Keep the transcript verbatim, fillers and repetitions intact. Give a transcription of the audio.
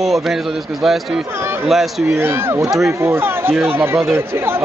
Advantage of this because last two, last two years or three, four years, my brother.